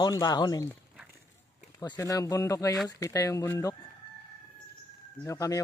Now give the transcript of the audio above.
Bahonin. Tapos yun ang bundok ngayon, kita yung bundok. Dito kami.